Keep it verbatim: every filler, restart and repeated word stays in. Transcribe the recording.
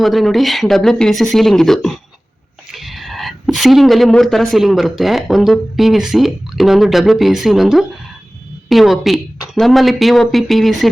ಹೋದ್ರೆ ನೋಡಿ, W P V C ceiling ಇದು. ಸೀಲಿಂಗ್ ಅಲ್ಲಿ ಮೂರ್ ತರ ಸೀಲಿಂಗ್ ಬರುತ್ತೆ. ಒಂದು P V C, ಇನ್ನೊಂದು W P V C, ಇನ್ನೊಂದು P O P. ನಮ್ಮಲ್ಲಿ P O P, P V C.